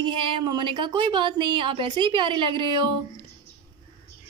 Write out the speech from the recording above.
हैं। मम्मा ने कहा कोई बात नहीं, आप ऐसे ही प्यारे लग रहे हो।